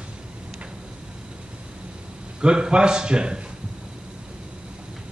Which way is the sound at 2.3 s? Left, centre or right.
Right.